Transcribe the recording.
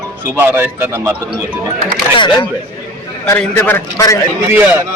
ಶುಭ ಹಾರೈಸ್ತಾ ನನ್ನ ಮಾತನ್ನು ಮುಗಿಸ್ತೀನಿ. ಹಿಂದೆ ಬರ. ಹಿರಿಯ.